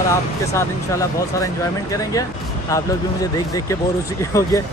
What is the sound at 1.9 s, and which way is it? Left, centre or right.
Speech, centre.